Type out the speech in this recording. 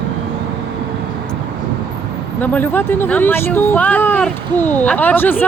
Намалювати новорічну картку, адже